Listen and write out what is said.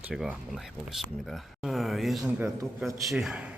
제거 한번 해보겠습니다. 예상과 똑같이.